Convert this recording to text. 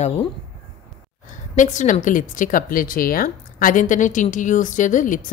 Next നമുക്ക് lipstick apply ചെയ്യാം. ആദ്യം തന്നെ ടിൻറ്റ് യൂസ് ചെയ്ത് ലിപ്സ്.